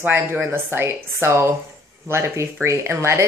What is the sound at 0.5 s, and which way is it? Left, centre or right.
Speech, right.